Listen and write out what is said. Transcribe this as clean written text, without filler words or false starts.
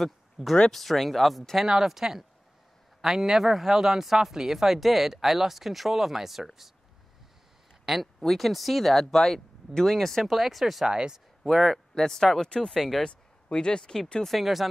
A grip strength of 10 out of 10. I never held on softly. If I did, I lost control of my serves. And we can see that by doing a simple exercise where, let's start with two fingers. We just keep two fingers on